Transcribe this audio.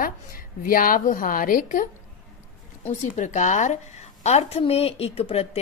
व्यावहारिक। उसी प्रकार अर्थ में एक प्रत्यय।